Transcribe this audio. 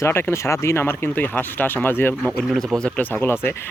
কিন্তু সারাদিন আমার কিন্তু এই হাঁস টাস, আমার যে অন্য অন্য যে প্রজেক্টের ছাগল আছে।